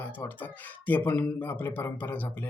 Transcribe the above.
आहेत वाटतं. ते पण आपली परंपरा जपले.